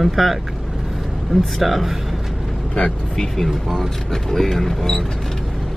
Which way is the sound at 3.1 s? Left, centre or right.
Centre.